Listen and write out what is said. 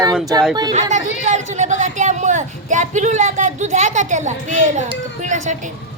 म्हणतोय ऐकू दे. आता दूध काढायचं नाही बघा, त्या पिलूला का दूध आहे का त्याला पियाला, पिण्यासाठी?